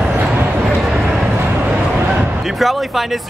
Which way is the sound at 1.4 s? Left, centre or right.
Right.